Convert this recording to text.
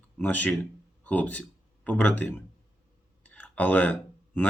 Наші хлопці, побратими. Але